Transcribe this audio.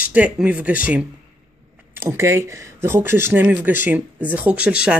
שתי מפגשים, אוקיי? זה חוג של שני מפגשים, זה חוג של שעה.